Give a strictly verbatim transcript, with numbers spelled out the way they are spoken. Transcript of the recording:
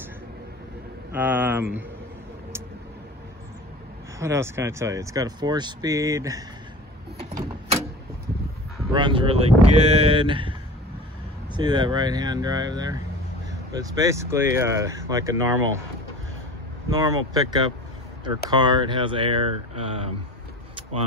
Um, what else can I tell you? It's got a four-speed, runs really good. See that right-hand drive there? But it's basically uh, like a normal, normal pickup or car. It has air. Um, well,